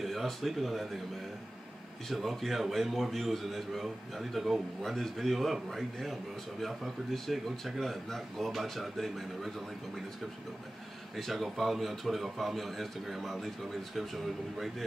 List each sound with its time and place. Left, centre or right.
0.0 s speech: centre
2.0 s a man's voice: centre
11.1 s a man's voice: centre